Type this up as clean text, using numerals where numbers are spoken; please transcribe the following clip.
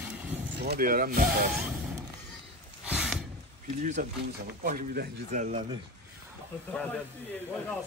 Buna deyərəm nəfəs. Bilirsən, durursan, baş birdən gicəllənir.